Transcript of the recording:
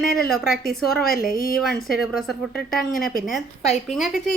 അങ്ങനെയല്ലല്ലോ, പ്രാക്ടീസ് കുറവല്ലേ. ഈ one side pressure ഫുട്ടിട്ട് അങ്ങനെ പിന്നെ പൈപ്പിംഗ് ഒക്കെ.